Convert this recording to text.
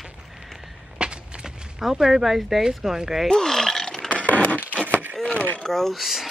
I hope everybody's day is going great. Ew, gross.